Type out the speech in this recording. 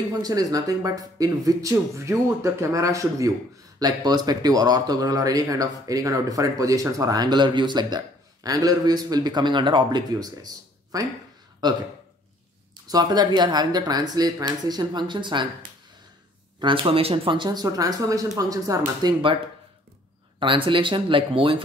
Function is nothing but in which view the camera should view, like perspective or orthogonal or any kind of different positions or angular views like that. Angular views will be coming under oblique views, guys. Fine. Okay. So after that we are having the translation functions and transformation functions. So transformation functions are nothing but translation, like moving